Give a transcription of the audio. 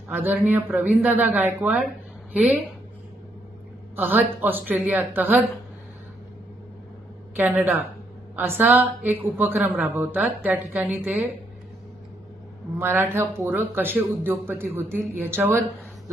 आदरणीय प्रवीणदादा गायकवाड हे अहद ऑस्ट्रेलिया तहद कॅनडा असा एक उपक्रम राबवतात. त्या ठिकाणी ते मराठा पोरं कसे उद्योगपती होतील याच्यावर.